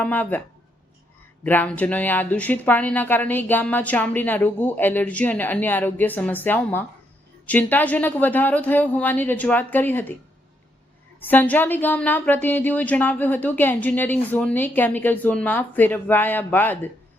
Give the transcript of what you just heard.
આવ્યા. ગ્રામજનોએ આ દૂષિત પાણીના કારણે ગામમાં ચામડીના રોગો, એલર્જી અને અન્ય આરોગ્ય સમસ્યાઓમાં ચિંતાજનક વધારો થયો હોવાની રજૂઆત કરી હતી. સંજાલી ગામના પ્રતિનિધિઓએ જણાવ્યું હતું કે એન્જિનિયરિંગ ઝોનને કેમિકલ ઝોનમાં ફેરવાયા બાદ.